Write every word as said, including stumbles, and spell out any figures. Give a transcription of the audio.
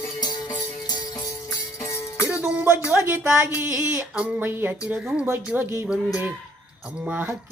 ತಿರುದುಂಬ ಜೋಗಿ ತಾಯಿ ಅಮ್ಮಯ್ಯ, ತಿರುದುಂಬ ಜೋಗಿ ಒಂದೇ ಅಮ್ಮ.